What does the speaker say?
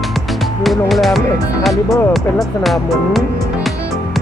คือโรงแรม Excalibur เป็นลักษณะเหมือน